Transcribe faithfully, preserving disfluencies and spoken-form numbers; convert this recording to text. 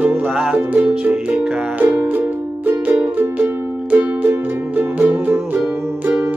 Do lado de cá. Uh, uh, uh.